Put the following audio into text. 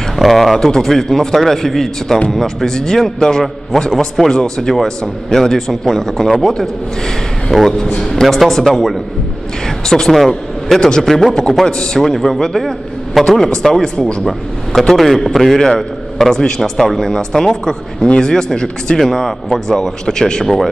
Тут вот видите, на фотографии видите, там наш президент даже воспользовался девайсом. Я надеюсь, он понял, как он работает. Вот. И остался доволен. Собственно, этот же прибор покупают сегодня в МВД патрульно-постовые службы, которые проверяют различные оставленные на остановках неизвестные жидкости или на вокзалах, что чаще бывает.